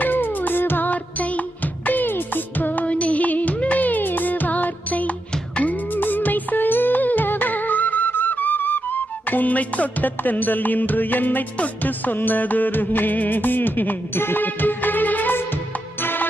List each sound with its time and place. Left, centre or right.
0.0 s music: left
0.9 s music: left
2.8 s music: left
14.2 s music: left
14.4 s music: left
16.0 s music: left